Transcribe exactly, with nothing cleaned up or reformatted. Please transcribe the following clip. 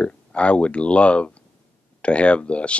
I would love to have the